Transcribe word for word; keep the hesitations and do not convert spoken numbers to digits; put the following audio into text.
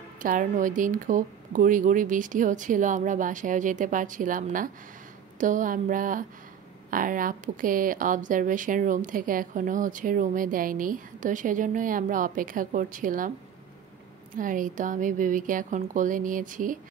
কারণ ওই দিন খুব গুড়ি গুড়ি বৃষ্টি হচ্ছিল, আমরা বাসায়ও যেতে পারছিলাম না। তো আমরা আর আপুকে অবজারভেশন রুম থেকে এখনও হচ্ছে রুমে দেয়নি, তো সেজন্যই আমরা অপেক্ষা করছিলাম। আর এই তো আমি বেবিকে এখন কোলে নিয়েছি।